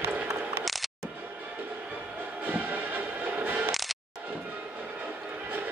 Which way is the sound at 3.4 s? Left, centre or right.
Right.